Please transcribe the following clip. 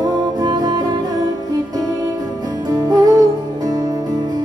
変わらぬ日々。